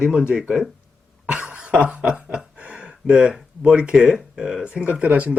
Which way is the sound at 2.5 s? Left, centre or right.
Right.